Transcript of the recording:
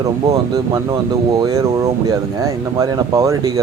ரொம்ப வந்து மண் வந்து உயர் உழவ முடியாதுங்க. இந்த மாதிரியான பவர் டிகர்.